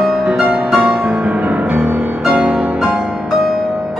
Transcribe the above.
(no speech)